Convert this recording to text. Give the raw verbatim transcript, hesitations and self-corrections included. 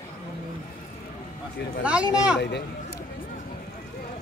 लालिमा।